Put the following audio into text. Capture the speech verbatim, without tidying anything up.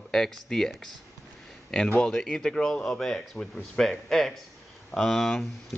X dx. And well, the integral of x with respect x, um,